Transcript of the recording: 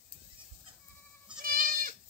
(no speech)